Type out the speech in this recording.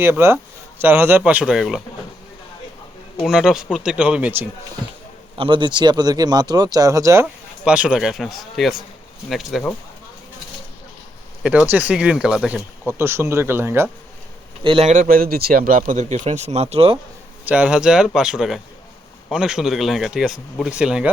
আমরা 4500 টাকা। এগুলো ওড়না টপস প্রত্যেকটা হবে ম্যাচিং। আমরা দিচ্ছি আপনাদেরকে মাত্র 4500 টাকায় ফ্রেন্ডস, ঠিক আছে। নেক্সট দেখাও, এটা হচ্ছে sea green colour, দেখেন কত সুন্দর একটা লেহেঙ্গা। এই লেহেঙ্গাটার প্রাইস দিচ্ছি আমরা আপনাদেরকে ফ্রেন্ডস মাত্র 4500 টাকায়। অনেক সুন্দর একটা লেহেঙ্গা, ঠিক আছে, বুটিক্সের লেহেঙ্গা।